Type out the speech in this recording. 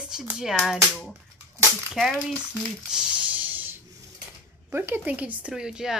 Este diário de Carrie Smith. Por que tem que destruir o diário?